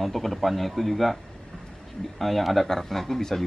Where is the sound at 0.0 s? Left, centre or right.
Centre.